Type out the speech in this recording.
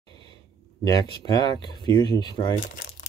Next pack, Fusion Strike.